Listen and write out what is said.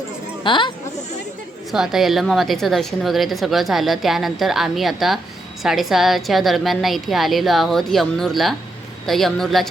हां, सो आता यल्लम्मा मातेचं दर्शन वगैरे ते सगळं झालं. त्यानंतर आम्ही आता 6:30च्या दरम्यान ना इथे आलेलो आहोत यमनूरला. तर यमनूरला.